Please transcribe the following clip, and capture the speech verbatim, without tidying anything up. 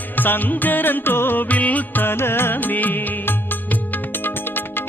சங்கரன் கோவில் தலமே.